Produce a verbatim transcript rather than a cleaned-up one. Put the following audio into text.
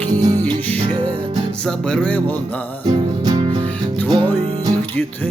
Ще забере вона твоїх дітей.